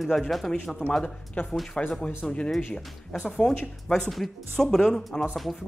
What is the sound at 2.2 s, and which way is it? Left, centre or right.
Speech, centre.